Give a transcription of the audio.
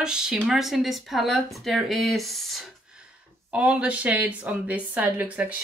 Shimmers in this palette. There is all the shades on this side looks like.